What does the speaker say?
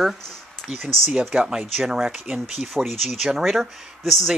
You can see I've got my Generac NP40G generator. This is a